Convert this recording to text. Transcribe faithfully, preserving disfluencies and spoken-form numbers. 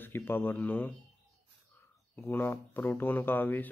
की पावर नौ गुणा प्रोटॉन का आवेश।